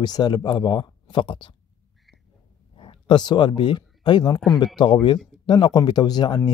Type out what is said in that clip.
-4 فقط. السؤال B أيضا قم بالتعويض، لن أقوم بتوزيع.